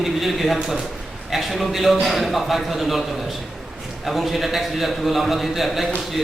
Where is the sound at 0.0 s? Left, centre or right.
Centre.